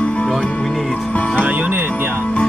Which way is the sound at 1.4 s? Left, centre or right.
Right.